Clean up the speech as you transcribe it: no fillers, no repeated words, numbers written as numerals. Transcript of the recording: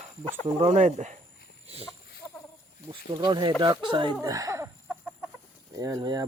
Boston Roundhead. Boston Roundhead, dark side. Ayan, may.